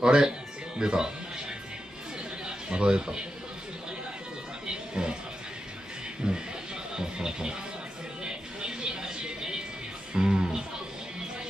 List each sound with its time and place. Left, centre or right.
0.0 s speech: centre
2.4 s a man's voice: right
4.6 s a sound: right
6.2 s speech: right
8.2 s music: right